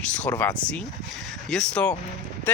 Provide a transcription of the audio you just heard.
Z Chorwacji. Jest to